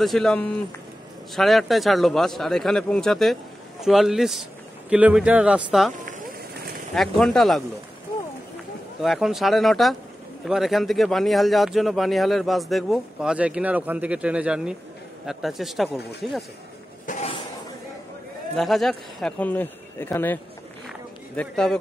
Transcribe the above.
ছিলাম 8:30টায় ছাড়লো বাস, আর এখানে পৌঁছাতে 44 কিলোমিটার রাস্তা 1 ঘন্টা লাগলো। তো এখন 9:30। এবার এখান থেকে বানিহাল যাওয়ার জন্য বানিহালের বাস দেখবো পাওয়া যায় কিনা, আর ওখান থেকে ট্রেনে জার্নি একটা চেষ্টা করব, ঠিক আছে? দেখা যাক, এখন এখানে দেখতে হবে।